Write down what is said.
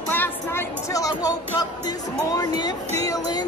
Last night until I woke up this morning feeling.